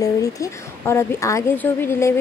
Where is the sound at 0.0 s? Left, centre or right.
Centre.